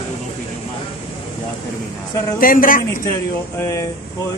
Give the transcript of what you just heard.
Una opinión más ya terminada. Se reduce el ministerio.